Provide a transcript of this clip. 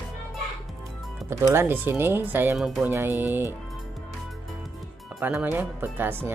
Kebetulan di sini saya mempunyai bekasnya.